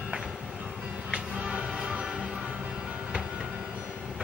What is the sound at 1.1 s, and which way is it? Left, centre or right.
Music, right.